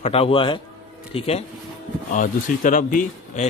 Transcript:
फटा हुआ है, ठीक है। और दूसरी तरफ भी।